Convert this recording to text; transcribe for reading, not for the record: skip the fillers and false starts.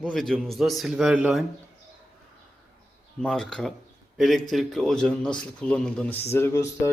Bu videomuzda Silverline marka elektrikli ocağın nasıl kullanıldığını sizlere göstereceğim.